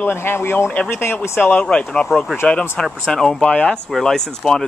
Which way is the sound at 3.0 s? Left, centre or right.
Centre.